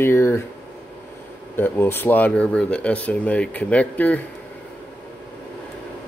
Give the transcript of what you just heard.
Here that will slide over the SMA connector.